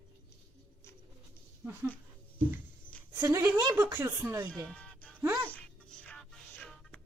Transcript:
Sen öyle niye bakıyorsun öyle? Hı?